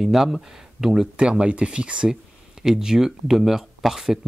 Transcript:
Une âme dont le terme a été fixé, et Dieu demeure parfaitement.